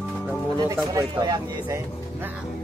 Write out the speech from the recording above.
Namulutang po ito.